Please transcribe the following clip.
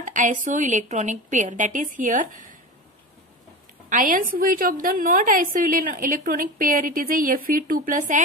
Isoelectronic pair, that is here ions which of the not isoelectronic pair, it is a Fe2 plus.